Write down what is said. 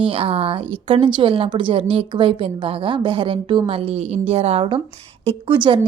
ఇక్కడ నుంచి వెళ్ళినప్పుడు జర్నీ ఎక్కువైపోయింది బాగా. బహ్రెయిన్ టు మళ్ళీ ఇండియా రావడం ఎక్కువ జర్నీ.